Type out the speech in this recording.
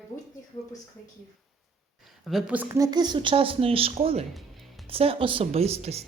Майбутніх випускників. Випускники сучасної школи – це особистості.